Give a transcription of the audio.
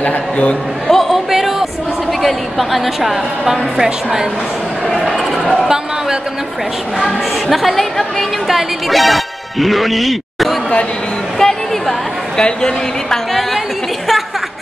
Lahat yun. Oo, pero specifically, pang ano siya, pang freshman. Pang mga welcome ng freshmen. Naka-line up ngayon yung Kalili, di ba? NANI? Kalili. Kalili ba? Kalili, tanga. Kalili.